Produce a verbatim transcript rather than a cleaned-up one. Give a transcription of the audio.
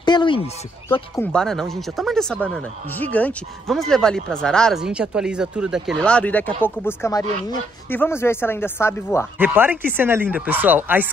Pelo início. Tô aqui com um bananão, gente. Olha o tamanho dessa banana, gigante. Vamos levar ali pras araras, a gente atualiza tudo daquele lado e daqui a pouco busca a Marianinha e vamos ver se ela ainda sabe voar. Reparem que cena linda, pessoal. A